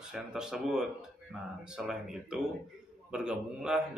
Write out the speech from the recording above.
Tersebut. Nah, selain itu, bergabunglah.